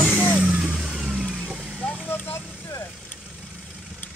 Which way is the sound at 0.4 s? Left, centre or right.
Centre.